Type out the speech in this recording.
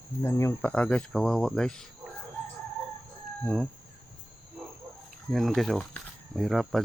Tingnan yung paa guys, kawawa guys. Oh. Yan guys oh. Mahirapan.